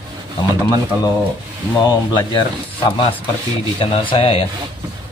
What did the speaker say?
Teman-teman kalau mau belajar sama seperti di channel saya ya.